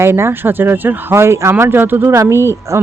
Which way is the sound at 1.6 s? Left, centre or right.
Right.